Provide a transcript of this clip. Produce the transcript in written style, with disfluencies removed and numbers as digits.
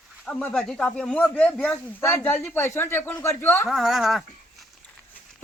અમે ભાજી તો આપીએ હું બે ભેંસ. તાર જલ્દી પૈસા ટેકોનું કરજો. હા.